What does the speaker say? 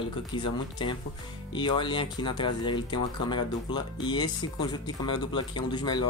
Que eu quis há muito tempo. E olhem aqui na traseira, ele tem uma câmera dupla. E esse conjunto de câmera dupla aqui é um dos melhores.